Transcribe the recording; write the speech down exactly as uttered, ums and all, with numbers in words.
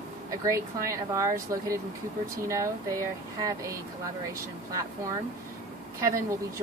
A great client of ours located in Cupertino. They have a collaboration platform. Kevin will be